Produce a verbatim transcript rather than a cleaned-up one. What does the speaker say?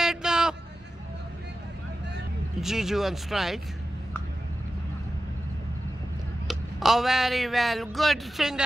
Now. Jiju on strike. Oh, very well. Good single.